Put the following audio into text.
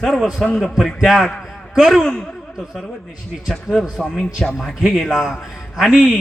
सर्व संग परित्याग करून तो सर्वज्ञ श्री चक्रधर स्वामींच्या मागे गेला आणि.